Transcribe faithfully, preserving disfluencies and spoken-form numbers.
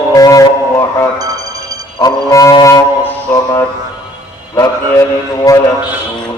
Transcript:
الله أحد، الله الصمد، لم يلد ولم يولد.